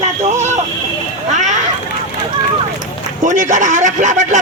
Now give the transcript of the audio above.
तू हा? कुणीकडे हरपला म्हटलं.